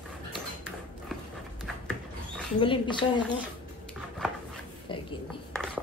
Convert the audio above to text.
Ambilin pisau ya, kayak gini.